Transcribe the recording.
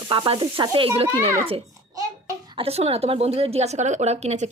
পাপাদের সাথে এইগুলো কিনে এনেছে। আচ্ছা শোনো না, তোমার বন্ধুদের জিজ্ঞাসা করো ওরা কিনেছে।